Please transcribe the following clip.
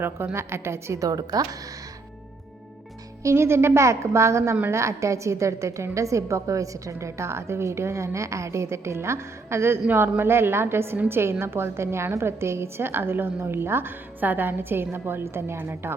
ഒക്കെ ഒന്ന് അറ്റാച്ച് ചെയ്ത് കൊടുക്കുക. ഇനി ഇതിന്റെ ബാക്ക് ഭാഗം നമ്മൾ അറ്റാച്ച് ചെയ്തെടുത്തിട്ടുണ്ട്. സിബൊക്കെ വെച്ചിട്ടുണ്ട് കേട്ടോ. അത് വീഡിയോ ഞാൻ ആഡ് ചെയ്തിട്ടില്ല. അത് നോർമൽ എല്ലാ ഡ്രസ്സിനും ചെയ്യുന്ന പോലെ തന്നെയാണ്, പ്രത്യേകിച്ച് അതിലൊന്നുമില്ല, സാധാരണ ചെയ്യുന്ന പോലെ തന്നെയാണ് കേട്ടോ.